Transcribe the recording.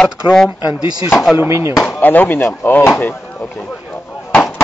Chrome and this is aluminium. Aluminum. Oh, okay.